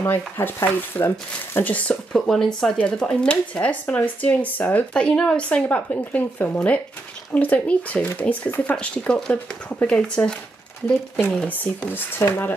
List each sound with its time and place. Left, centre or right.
0.0 s speech: left
2.1 s speech: centre; by 4.8 s left
4.9 s speech: centre
11.4 s speech: left